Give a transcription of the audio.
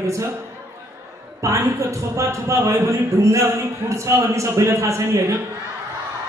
छ। पानीको थोपा थोपा भए पनि ढुङ्गा पनि फुट्छ भन्ने सबैलाई थाहा छ नि, होइन?